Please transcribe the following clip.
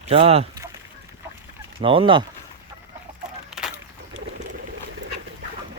자, 나온나?